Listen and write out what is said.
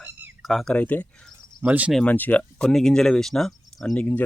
కాకర అయితే మలిసినాయి మంచిగా. కొన్ని గింజలే వేసిన, అన్ని గింజలు.